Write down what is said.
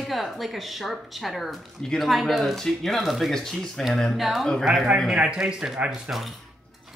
Like a sharp cheddar. You get a little bit of the cheese. You're not the biggest cheese fan over here. I mean, I taste it. I just don't.